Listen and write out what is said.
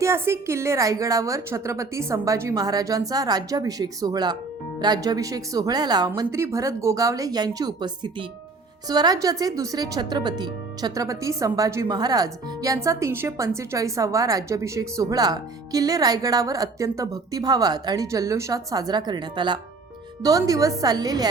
ऐतिहासिक किल्ले रायगडावर छत्रपती संभाजी महाराजांचा राज्याभिषेक सोहळा. राज्याभिषेक सोहळ्याला मंत्री भरत गोगावले यांची उपस्थिती. स्वराज्याचे दुसरे छत्रपती छत्रपती संभाजी महाराज यांचा 345वा राज्याभिषेक सोहळा किल्ले रायगडावर अत्यंत भक्तिभावात आणि जल्लोषात साजरा करण्यात आला. 2 दिवस चाललेल्या.